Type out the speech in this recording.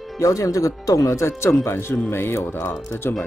腰间这个洞呢，在正版是没有的啊，在正版。